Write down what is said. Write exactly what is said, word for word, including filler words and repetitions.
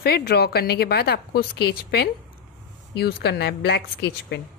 फिर ड्रॉ करने के बाद आपको sketch pen use करना है, black sketch pen.